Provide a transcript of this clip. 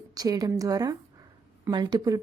చేయడం ద్వారా మల్టిపుల్.